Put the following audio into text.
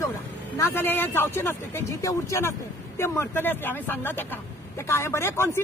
दवरा, नाजाल्यार हें जावचें नासलें, ते जिते उरचे नासले, ते मरतले आसले. हांवें सांगलां तेका हांवें बरें.